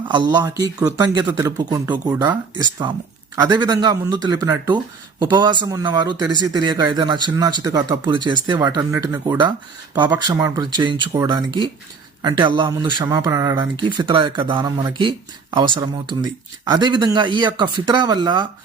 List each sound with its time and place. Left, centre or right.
0.1 s speech: centre